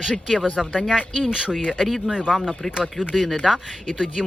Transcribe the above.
Життєве завдання іншої рідної вам, наприклад, людини. Да? І тоді.